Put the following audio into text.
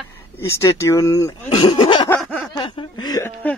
Stay tune.